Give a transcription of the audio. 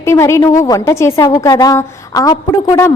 మరి నువ్వు వంట చేసావు కదా, అప్పుడు కూడా.